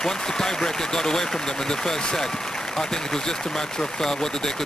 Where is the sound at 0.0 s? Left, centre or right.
Centre.